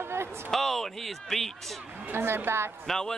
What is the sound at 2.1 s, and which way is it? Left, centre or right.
Speech, right.